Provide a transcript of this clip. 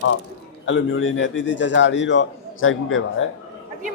ဟုတ်အဲ့လိုမျိုးလေးနဲ့တေးသေးချာချာလေးတော့ရိုက်ကူးခဲ့ပါတယ်။ အပြင်။